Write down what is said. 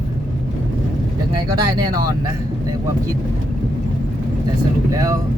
ยังไงก็ได้แน่นอนนะ ในความคิด แต่สรุปแล้ว